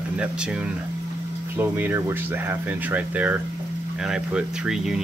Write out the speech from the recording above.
The Neptune Flowmeter, which is a 1/2 inch right there, and I put 3 union